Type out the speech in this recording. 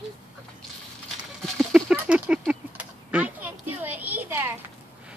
I can't do it either.